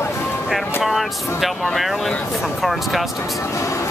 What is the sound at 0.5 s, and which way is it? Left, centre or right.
Speech, centre.